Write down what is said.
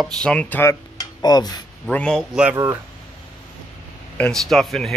Some type of remote lever and stuff in here.